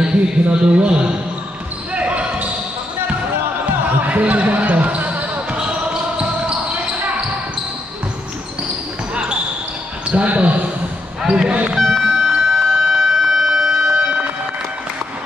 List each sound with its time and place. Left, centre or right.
0.0 s speech: right
2.0 s a sound: right
4.0 s basketball bounce: right
5.6 s basketball bounce: right
9.1 s basketball bounce: right
10.0 s speech: right
11.2 s basketball bounce: centre
11.7 s vehicle: centre
12.3 s a sound: centre